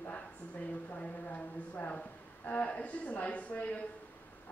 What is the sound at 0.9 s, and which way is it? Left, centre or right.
A woman's voice, left.